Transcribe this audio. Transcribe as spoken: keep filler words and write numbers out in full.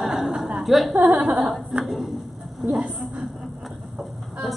Good. Yes.